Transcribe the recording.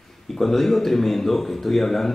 Y cuando digo tremendo, estoy hablando